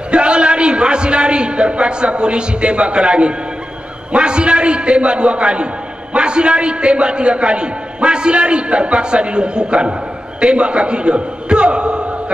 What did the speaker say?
Jangan lari, masih lari, terpaksa polisi tembak ke langit. Masih lari, tembak dua kali. Masih lari, tembak tiga kali. Masih lari, terpaksa dilumpuhkan. Tembak kakinya. Dua.